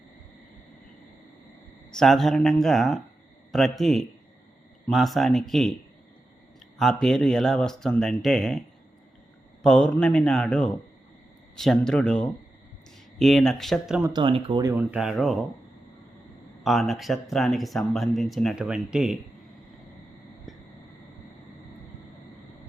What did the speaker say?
సాధారణంగా ప్రతి మాసానికి ఆ పేరు ఎలా వస్తుందంటే, పౌర్ణమి నాడు చంద్రుడు ఏ నక్షత్రముతోని కూడి ఉంటాడో ఆ నక్షత్రానికి సంబంధించినటువంటి.